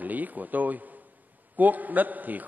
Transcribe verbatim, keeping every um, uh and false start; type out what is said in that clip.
Lý của tôi. Cuốc đất thì.